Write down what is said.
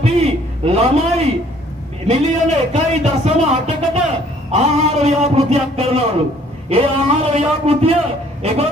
අපි ළමයි මිලියන 1.8කට ආහාර ව්‍යාපෘතියක් කරනවලු. ඒ ආහාර ව්‍යාපෘතිය.